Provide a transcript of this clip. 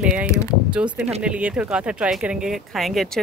ले आई हूँ, जो उस दिन हमने लिए थे और कहा था ट्राई करेंगे, खाएंगे, अच्छे।